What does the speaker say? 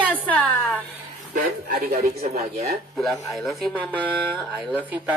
Biasa. Dan adik-adik semuanya bilang, "I love you, Mama, I love you, Papa."